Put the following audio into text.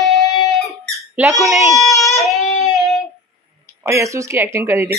लकू नहीं। और यसु उसकी एक्टिंग कर रही थी।